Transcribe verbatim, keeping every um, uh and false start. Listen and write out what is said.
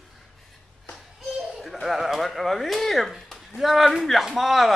لا لا لا، رنيم يا رنيم يا حماره.